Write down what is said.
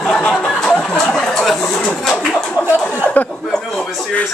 But no, but seriously.